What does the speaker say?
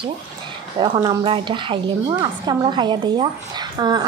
তো এখন আমরা এটা খাইলাম। আজকে আমরা খাইয়া দিয়া।